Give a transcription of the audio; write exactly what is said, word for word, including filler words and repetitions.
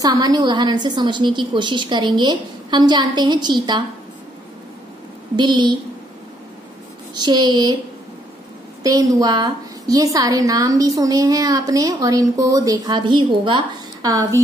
सामान्य उदाहरण से समझने की कोशिश करेंगे। हम जानते हैं चीता, बिल्ली, शेर, तेंदुआ, ये सारे नाम भी सुने हैं आपने और इनको देखा भी होगा।